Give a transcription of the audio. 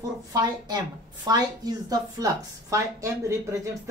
Phi m, phi is the flux, phi m represents the